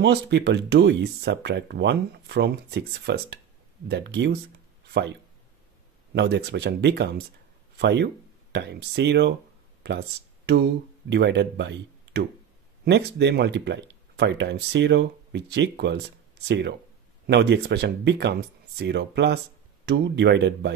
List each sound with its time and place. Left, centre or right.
0.0 s speech: right
6.1 s speech: right